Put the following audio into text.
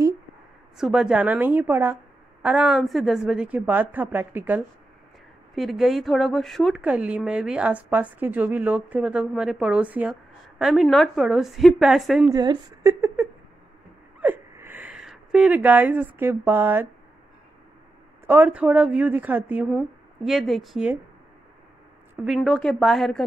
सुबह जाना नहीं पड़ा, आराम से 10 बजे के बाद था प्रैक्टिकल। फिर गई, थोड़ा बहुत शूट कर ली मैं भी, आसपास के जो भी लोग थे, मतलब हमारे पड़ोसियाँ, I mean not पड़ोसी, पैसेंजर्स। फिर गाइस उसके बाद और थोड़ा व्यू दिखाती हूँ। ये देखिए विंडो के बाहर का।